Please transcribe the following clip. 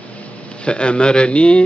Fe emereni.